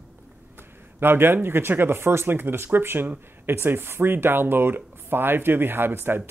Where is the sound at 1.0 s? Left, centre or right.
Right.